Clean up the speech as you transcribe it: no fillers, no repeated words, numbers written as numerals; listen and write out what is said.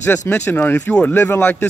Just mentioned, or if you are living like this.